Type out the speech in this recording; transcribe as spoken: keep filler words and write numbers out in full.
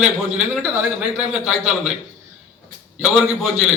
Phone చేయలేదు. ఎందుకంటే నా దగ్గర రైట్ టైంలో కాగితాలు ఉన్నాయి, ఎవరికి ఫోన్ చేయలేదు.